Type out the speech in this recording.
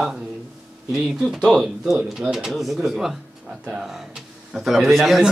Y incluso todo lo croata, ¿no? Yo creo que hasta la desde la